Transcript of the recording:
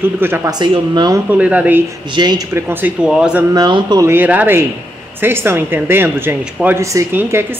Tudo que eu já passei, eu não tolerarei. Gente preconceituosa, não tolerarei. Vocês estão entendendo, gente? Pode ser quem quer que